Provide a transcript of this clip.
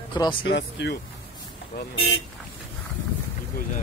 Краска? Краска yo'q. Родной. Любой.